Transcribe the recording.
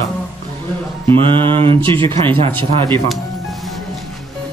我们继续看一下其他的地方。